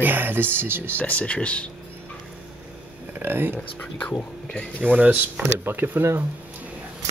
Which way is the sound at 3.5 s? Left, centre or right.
Left.